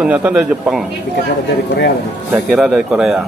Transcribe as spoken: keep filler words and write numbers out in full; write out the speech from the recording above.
Ternyata dari Jepang. Tiketnya dari Korea. Saya kira dari Korea.